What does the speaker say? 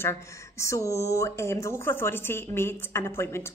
So the local authority made an appointment.